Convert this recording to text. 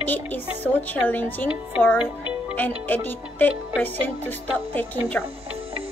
It is so challenging for an addicted person to stop taking drugs.